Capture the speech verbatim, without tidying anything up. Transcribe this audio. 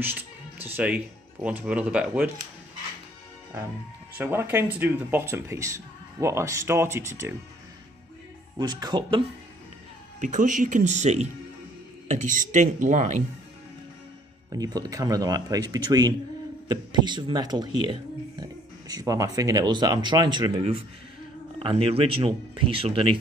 To say, for want of another better word. Um, so when I came to do the bottom piece, what I started to do was cut them, because you can see a distinct line when you put the camera in the right place between the piece of metal here, which is by my fingernails, that I'm trying to remove, and the original piece underneath.